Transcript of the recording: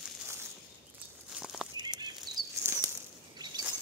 (no speech)